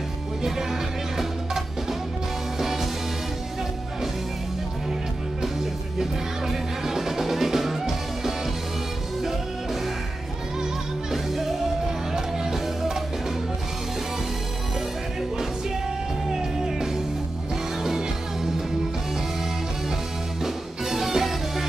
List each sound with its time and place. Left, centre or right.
1.1 s music: centre
5.9 s music: centre
10.6 s music: centre
16.3 s music: centre
20.4 s music: centre